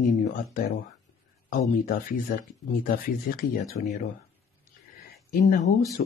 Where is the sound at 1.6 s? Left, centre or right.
Left.